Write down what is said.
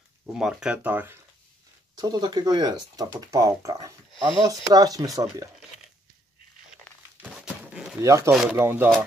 W marketach. Co to takiego jest, ta podpałka? A no sprawdźmy sobie. Jak to wygląda?